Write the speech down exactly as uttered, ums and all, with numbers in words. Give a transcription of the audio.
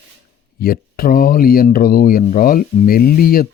எற்றால் இயன்றதோ என்றால் மெல்லிய.